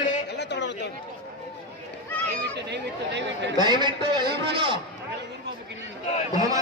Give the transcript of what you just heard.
ದಯವಿಟ್ಟು ಎಲ್ರೂ.